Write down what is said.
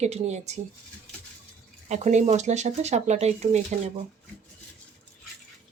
কেটে নিয়েছি। এখন এই মশলার সাথে শাপলাটা একটু মেখে নেব।